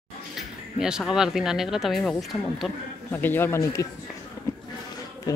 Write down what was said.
Mira, esa gabardina negra también me gusta un montón, la que lleva el maniquí. Pero